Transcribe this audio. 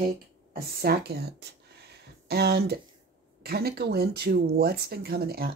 Take a second and kind of go into what's been coming at